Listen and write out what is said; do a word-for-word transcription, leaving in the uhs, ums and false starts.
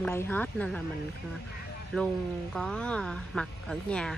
Đây hết nên là mình luôn có mặt ở nhà.